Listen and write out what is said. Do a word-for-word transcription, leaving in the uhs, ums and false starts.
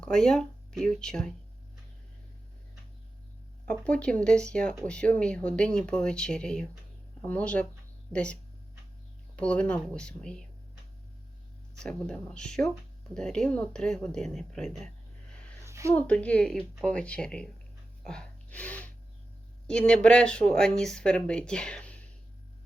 А я п'ю чай. А потім десь я о сьомій годині повечеряю, а може, десь половина восьмої. Це буде у нас що? Буде рівно три години пройде. Ну, тоді і повечеряю. І не брешу, а ніс свербить.